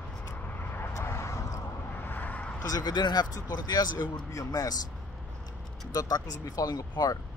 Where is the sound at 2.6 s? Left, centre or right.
Left.